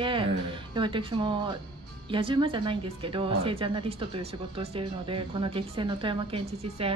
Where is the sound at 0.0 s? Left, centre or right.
Centre.